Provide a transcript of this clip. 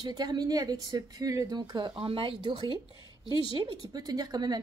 Je vais terminer avec ce pull donc en maille dorée, léger mais qui peut tenir quand même un